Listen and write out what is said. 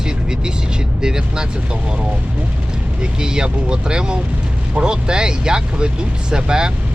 2019 року, який я був отримав, про те, як ведуть себе.